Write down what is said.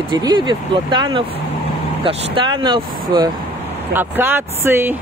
Деревьев, платанов, каштанов, акаций.